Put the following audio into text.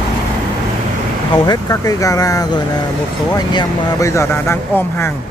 Hầu hết các cái gara rồi là một số anh em bây giờ đã đang om hàng.